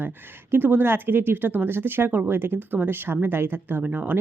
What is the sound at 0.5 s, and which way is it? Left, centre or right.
Speech, right.